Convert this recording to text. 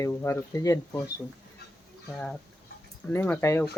એવું સારું થઈ જાય ને પોસું. અને એમાં કાંઈ એવું.